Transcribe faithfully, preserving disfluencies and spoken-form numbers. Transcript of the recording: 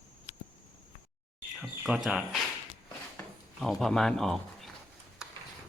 ครับก็จะ เอาผ้าม่านออก